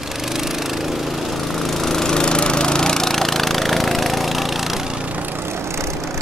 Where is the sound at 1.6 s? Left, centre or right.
Centre.